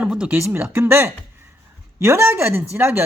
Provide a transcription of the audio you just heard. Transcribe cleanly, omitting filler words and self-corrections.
분도 계십니다. 근데 연하게 하든 진하게.